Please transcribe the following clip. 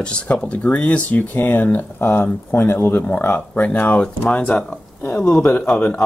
Just a couple degrees, you can point it a little bit more up. Right now, mine's at a little bit of an